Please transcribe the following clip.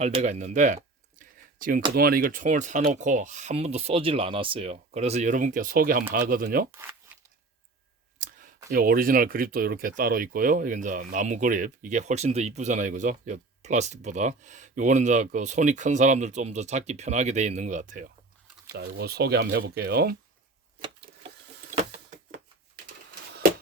할배가 있는데 지금 그동안 이걸 총을 사놓고 한 번도 쏘지를 않았어요. 그래서 여러분께 소개 한번 하거든요. 이 오리지널 그립도 이렇게 따로 있고요. 이건 이제 나무 그립. 이게 훨씬 더 이쁘잖아요. 그죠? 이 플라스틱보다. 요거는 이제 그 손이 큰 사람들 좀 더 잡기 편하게 돼 있는 것 같아요. 자, 이거 소개 한번 해볼게요.